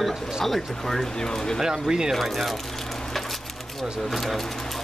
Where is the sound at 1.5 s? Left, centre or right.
Centre.